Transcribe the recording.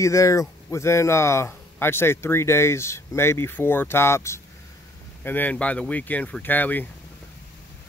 There within, I'd say 3 days, maybe 4 tops. And then by the weekend for Cali.